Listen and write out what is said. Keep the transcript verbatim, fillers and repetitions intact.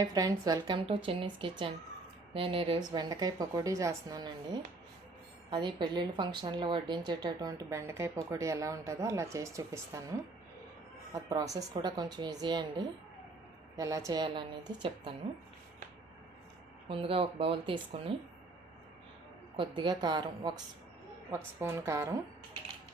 Hi friends, welcome to Chinni's Kitchen. నేను ఈరోజు బెండకాయ పకోడీ చేస్తున్నానండి. అది పెళ్ళిళ్ళ ఫంక్షన్లో వడ్డించేటటువంటి బెండకాయ పకోడీ ఎలా ఉంటుందో అలా చేసి చూపిస్తాను. అది ప్రాసెస్ కూడా కొంచెం ఈజీ అండి. ఎలా చేయాలనేది చెప్తాను. ముందుగా ఒక బౌల్ తీసుకుని కొద్దిగా కారం, ఒక ఒక స్పూన్ కారం.